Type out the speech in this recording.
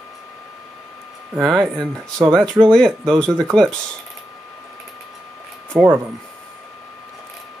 All right, and so that's really it. Those are the clips. 4 of them.